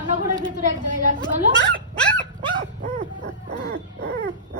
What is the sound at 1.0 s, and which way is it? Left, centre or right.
Speech, right.